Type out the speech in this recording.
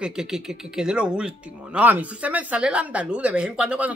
Que de lo último. No, a mí sí se me sale el andaluz de vez en cuando cuando.